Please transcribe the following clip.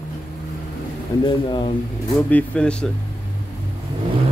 And then we'll be finished.